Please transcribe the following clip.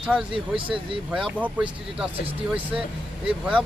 যি হৈছে, যি ভয়াৱহ পৰিস্থিতি তাত সৃষ্টি হৈছে, এই ভয়াৱহ।